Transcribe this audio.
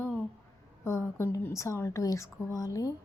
కొంచెం సాల్ట్ వేసుకోవాలి.